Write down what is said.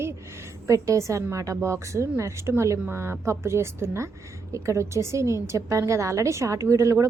పెట్టేసాను అనమాట box. Next మళ్ళీ మా పప్పు చేస్తున్నా. ఇక్కడ వచ్చేసి నేను చెప్పాను కదా ఆల్రెడీ షార్ట్ వీడియోలు కూడా.